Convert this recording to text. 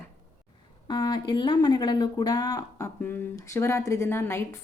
ಎಲ್ಲ ಮನೆಗಳಲ್ಲೂ ಕೂಡ ಶಿವರಾತ್ರಿ ದಿನ ನೈಟ್.